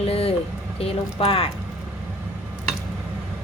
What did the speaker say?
เลย เทลงไป